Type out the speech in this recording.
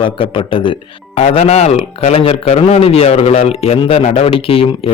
உருவாக்கப்பட்டது. அதனால் கலைஞர் கருணாநிதி அவர்களால் எந்த நடவடிக்கையும்